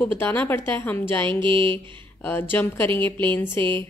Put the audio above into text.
को बताना पड़ता है हम जाएंगे, जंप करेंगे प्लेन से।